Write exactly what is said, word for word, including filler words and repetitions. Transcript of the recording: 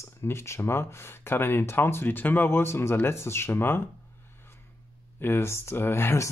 Nicht Schimmer. Karl-Anthony Towns für die Timberwolves und unser letztes Schimmer ist äh, Harrison.